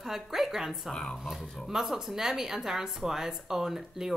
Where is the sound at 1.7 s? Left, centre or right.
Centre.